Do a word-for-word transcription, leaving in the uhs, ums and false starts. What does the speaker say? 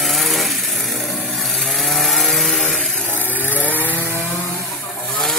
(no speech)